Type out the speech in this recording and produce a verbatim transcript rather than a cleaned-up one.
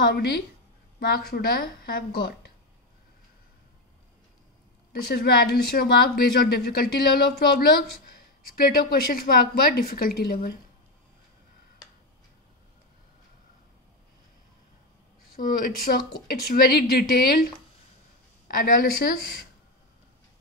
How many marks would I have got? This is my analysis of mark based on difficulty level of problems, split of questions marked by difficulty level. So it's a it's very detailed analysis.